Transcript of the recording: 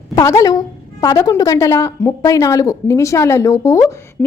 పగలు 11 గంటల 34 నిమిషాల లోపు.